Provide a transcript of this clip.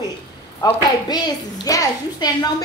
it. Okay, business. Yes, you standing on